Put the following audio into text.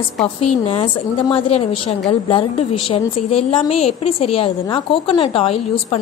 Puffiness, இந்த மாதிரியான விஷயங்கள், பிளர்டு விஷன்ஸ், இது எல்லாமே எப்படி சரியாகுதுன்னா coconut oil use.